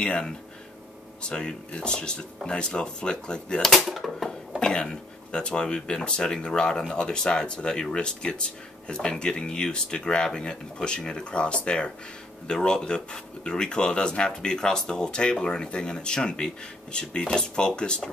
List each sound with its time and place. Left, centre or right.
1.3 s speech: centre
3.6 s speech: centre
4.3 s speech: centre